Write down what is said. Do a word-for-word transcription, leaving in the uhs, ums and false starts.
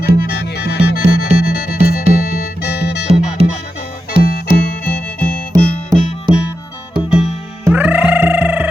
นางเอกหน่อยครับ